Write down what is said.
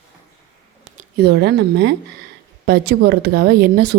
இதோட நம்ம பஜ்ஜி போடுறதுக்காக எண்ணெய்.